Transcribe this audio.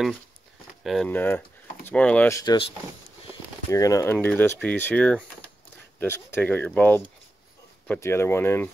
And it's more or less just you're going to undo this piece here, just take out your bulb, put the other one in.